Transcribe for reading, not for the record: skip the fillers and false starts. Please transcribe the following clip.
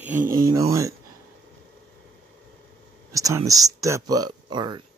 And you know what? It's time to step up or